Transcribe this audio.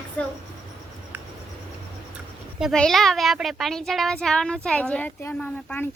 તો ભઈલા, હવે આપણે પાણી ચડાવવા જવાનું છે આજે. હવે અત્યારમાં અમે પાણી.